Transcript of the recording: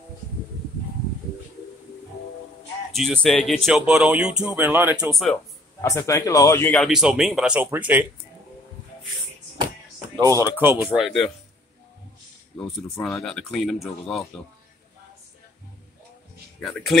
Jesus said, get your butt on YouTube and learn it yourself. I said, thank you, Lord. You ain't got to be so mean, but I sure appreciate it. Those are the covers right there. Goes to the front. I got to clean them jokers off, though. Got to clean.